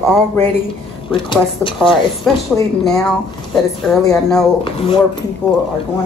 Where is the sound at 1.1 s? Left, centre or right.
Centre.